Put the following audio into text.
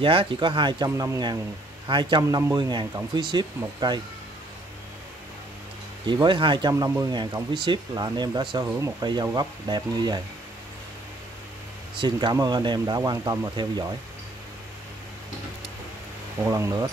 Giá chỉ có 250.000 cộng phí ship một cây. Chỉ với 250.000 cộng phí ship là anh em đã sở hữu một cây dao gấp đẹp như vậy. Xin cảm ơn anh em đã quan tâm và theo dõi. Một lần nữa.